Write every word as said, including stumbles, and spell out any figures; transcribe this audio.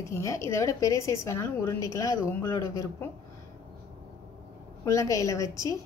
இருக்கீங்க. இதை விட பெரிய சைஸ் வேணாலும் உருண்டிக்கலாம், அது உங்களோட விருப்பம். உள்ளங்கையில் வச்சு.